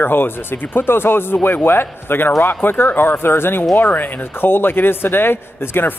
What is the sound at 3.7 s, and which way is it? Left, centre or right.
A man's voice, left.